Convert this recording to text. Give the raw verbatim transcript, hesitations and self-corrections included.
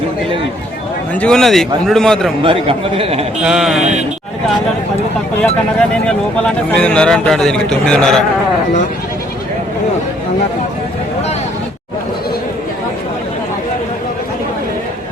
మంచిగా ఉన్నది ఉండు మాత్రం. ఆ. తొమ్మిదిన్నర అంటాడు దీనికి, తొమ్మిదిన్నర.